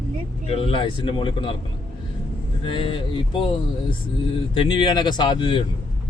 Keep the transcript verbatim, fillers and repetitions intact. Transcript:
കുട്ടികളെല്ലാം ഐസിന്റെ മുകളിൽ കൂടെ നടക്കണം. പക്ഷേ ഇപ്പോൾ തെന്നി വീഴാനൊക്കെ സാധ്യതയുണ്ട്.